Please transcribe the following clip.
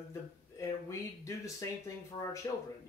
And we do the same thing for our children.